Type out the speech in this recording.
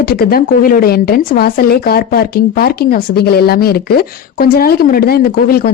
தான் கோவிலோட என்ட்ரன்ஸ். வாசல்லே car parking, parking வசதிகள் எல்லாமே இருக்கு. கொஞ்ச நாளைக்கு முன்னாடி தான் இந்த கோவிலுக்கு.